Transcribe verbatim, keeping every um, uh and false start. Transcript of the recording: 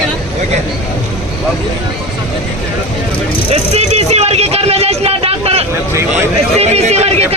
SC BC వర్గీకరణ చేసిన doctor SC BC వర్గీకరణ.